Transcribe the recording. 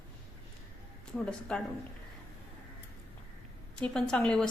थोडंसं काढून हे पण चांगले.